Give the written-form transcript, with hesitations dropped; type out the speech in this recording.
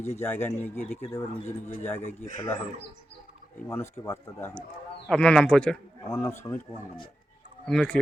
নিজের জায়গায় নিয়ে গিয়ে রেখে দেবে, নিজে নিজের জায়গায় গিয়ে ফেলা হবে। এই মানুষকে বার্তা দেওয়া হলো। আপনার নাম পরিচয়? আমার নাম সমীর কুমার মণ্ডল। আপনার কি?